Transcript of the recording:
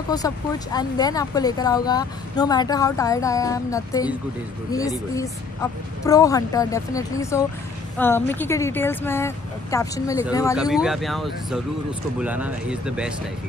को सब कुछ एंड then आपको लेकर आओगा, no matter how tired I am, nothing. He's good, he's good, very good. He is a pro hunter definitely. So Mickey के details मैं caption में लिखने वाली हूँ। कभी भी आप यहाँ ज़रूर उसको बुलाना, he is the best I feel.